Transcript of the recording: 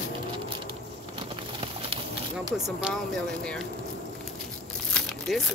I'm gonna put some bone meal in there. This